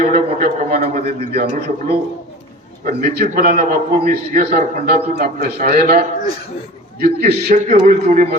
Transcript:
एवढ्या मोठ्या प्रमाणामध्ये निधी आणू शकलो. पण निश्चितपणानं बापू, मी CSR फंडातून आपल्या शाळेला जितकी शक्य होईल तेवढी.